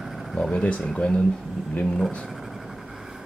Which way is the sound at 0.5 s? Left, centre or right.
Left.